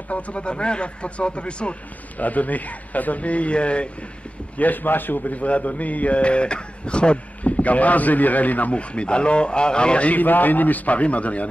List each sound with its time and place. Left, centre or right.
0.1 s speech: left
2.1 s speech: left
4.6 s a man's voice: left
5.3 s speech: left
8.7 s speech: left
10.1 s a man's voice: left